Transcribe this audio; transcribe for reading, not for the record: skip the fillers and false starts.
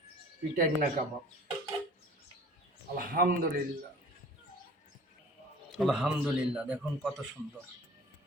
পিটাইন্না কাবাব। আলহামদুলিল্লাহ, আলহামদুলিল্লাহ, দেখুন কত সুন্দর।